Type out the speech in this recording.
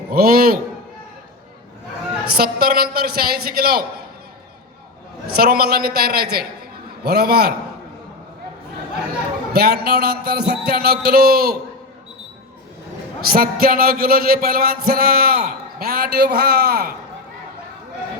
हो. 70 नंतर 86 किलो. सर्व मल्लांनी तयार राहायचंय. बरोबर. 92 नंतर 97 किलो. 97 किलो जे पैलवान, चला मॅट उभा.